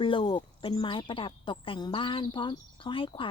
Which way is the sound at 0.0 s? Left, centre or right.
Left.